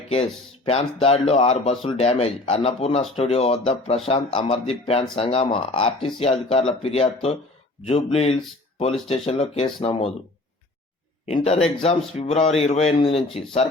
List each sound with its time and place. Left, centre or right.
0.1 s speech: left
11.3 s speech: left